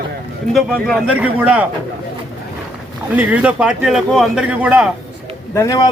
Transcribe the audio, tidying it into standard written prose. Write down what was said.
హిందూ బంధువులందరికీ కూడా, అన్ని వివిధ పార్టీలకు అందరికీ కూడా ధన్యవాదాలు.